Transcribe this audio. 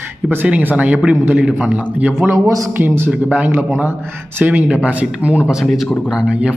இப்போ சரிங்க சார், நான் எப்படி முதலீடு பண்ணலாம்? எவ்வளவோ ஸ்கீம்ஸ் இருக்குது. பேங்க்கில் போனால் சேவிங் டெபாசிட் 3% கொடுக்குறாங்க.